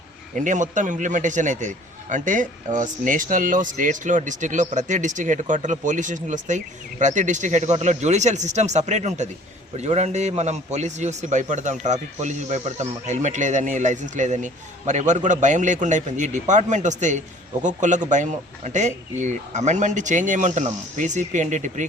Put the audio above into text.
India మొత్తం implementation అవుతుంది. అంటే నేషనల్లో, స్టేట్స్లో, డిస్టిక్లో, ప్రతి డిస్టిక్ హెడ్ క్వార్టర్లో పోలీస్ స్టేషన్లు వస్తాయి. ప్రతి డిస్టిక్ హెడ్ క్వార్టర్లో judicial system separate ఉంటుంది. ఇప్పుడు చూడండి, మనం పోలీస్ చూసి భయపడతాం, ట్రాఫిక్ పోలీస్ చూసి భయపడతాం, హెల్మెట్ లేదని, లైసెన్స్ లేదని. మరి ఎవరు కూడా భయం లేకుండా అయిపోయింది. ఈ డిపార్ట్మెంట్ వస్తే ఒక్కొక్కళ్ళకు భయం. అంటే ఈ అమెండ్మెంట్ చేంజ్ చేయమంటున్నాం, PCPNDT, pre.